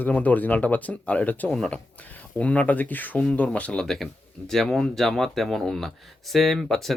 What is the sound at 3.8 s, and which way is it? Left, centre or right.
Speech, centre.